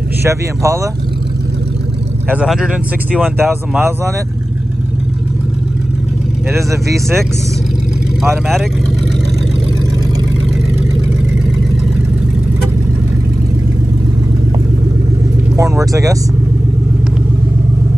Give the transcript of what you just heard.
Chevy Impala has 161,000 miles on it. It is a V6 automatic. Horn works, I guess.